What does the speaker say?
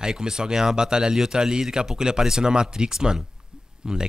Aí começou a ganhar uma batalha ali, outra ali. Daqui a pouco ele apareceu na Matrix, mano. Moleque.